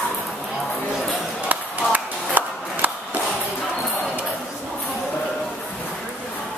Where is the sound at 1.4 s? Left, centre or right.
Right.